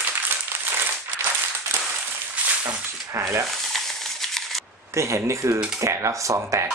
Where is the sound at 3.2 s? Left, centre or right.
Right.